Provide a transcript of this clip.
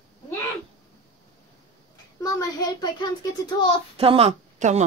Mama, help, I can't get it off. Tamam.